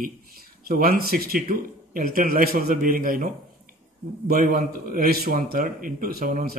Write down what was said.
So 162 L10 life of the bearing I know by 1 raised to 1/3 into 717.